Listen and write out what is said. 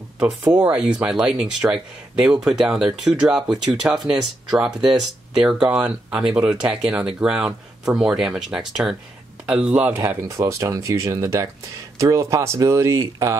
Before I use my Lightning Strike, they will put down their 2-drop with 2 toughness, drop this, they're gone. I'm able to attack in on the ground for more damage next turn. I loved having Flowstone Infusion in the deck. Thrill of Possibility.